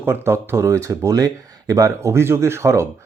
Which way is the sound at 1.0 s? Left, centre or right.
Right.